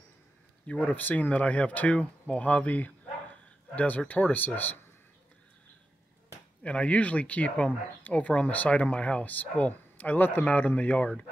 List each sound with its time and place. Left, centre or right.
0.7 s speech: left
6.6 s speech: centre